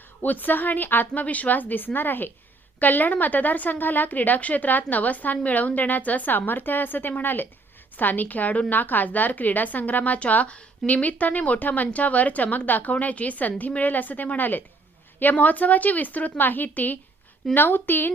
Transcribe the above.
उत्साह आणि आत्मविश्वास दिसणार आहे. कल्याण मतदारसंघाला क्रीडा क्षेत्रात नवं स्थान मिळवून देण्याचं सामर्थ्य आहे, असं ते म्हणाले. स्थानिक खेळाडूंना खासदार क्रीडा संग्रामाच्या निमित्ताने मोठ्या मंचावर चमक दाखवण्याची संधी मिळेल, असं ते म्हणाले. या महोत्सवाची विस्तृत माहिती 93.